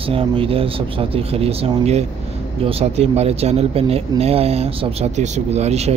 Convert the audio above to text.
उम्मीद है सब साथी खैरियत से होंगे। जो साथी हमारे चैनल पे नए आए हैं, सब साथी से गुजारिश है।